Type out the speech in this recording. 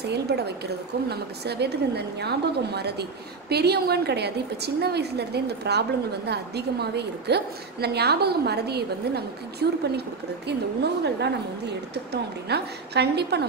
செயல்பட வைக்கிறதுக்கும் நமக்கு சில பேர்த்துக்கு இந்த ஞாபகம் மறதி, பெரியவங்கன்னு கிடையாது, இப்போ சின்ன வயசுலேருந்தே இந்த ப்ராப்ளங்கள் வந்து அதிகமாகவே இருக்குது. இந்த ஞாபக மறதியை வந்து நமக்கு க்யூர் பண்ணி கொடுக்குறதுக்கு இந்த உணவுகள்லாம் நம்ம வந்து எடுத்துக்கிட்டோம் அப்படின்னா கண்டிப்பாக.